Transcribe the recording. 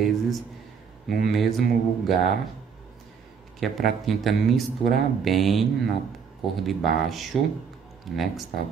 Vezes no mesmo lugar, que é para a tinta misturar bem na cor de baixo, né, que está